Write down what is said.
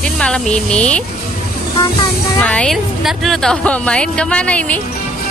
Malam ini main, ntar dulu toh, main kemana ini?